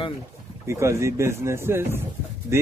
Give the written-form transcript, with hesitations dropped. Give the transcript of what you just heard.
Because the businesses, they